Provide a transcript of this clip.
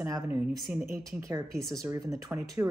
Avenue and you've seen the 18 karat pieces or even the 22 or